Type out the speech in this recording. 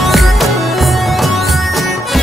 (no speech)